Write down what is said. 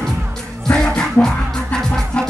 So you can go on and talk.